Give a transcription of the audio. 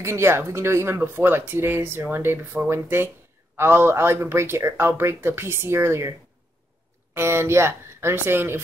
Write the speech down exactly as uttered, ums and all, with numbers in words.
We can, yeah, if we can do it even before, like two days or one day before Wednesday, I'll, I'll even break it. I'll break the P C earlier. And yeah, I'm just saying if.